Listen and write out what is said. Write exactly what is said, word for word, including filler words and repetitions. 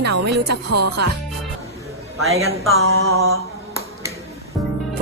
เหนาไม่รู้จักพอค่ะ ไปกันต่อ